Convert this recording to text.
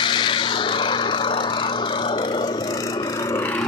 (no speech)